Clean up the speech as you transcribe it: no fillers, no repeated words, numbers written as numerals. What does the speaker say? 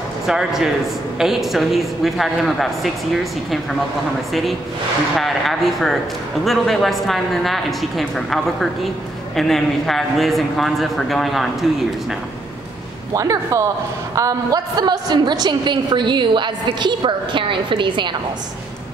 Sarge is 8, so we've had him about 6 years. He came from Oklahoma City. We've had Abby for a little bit less time than that, and she came from Albuquerque. And then we've had Liz and Konza for going on 2 years now. Wonderful. What's the most enriching thing for you as the keeper caring for these animals?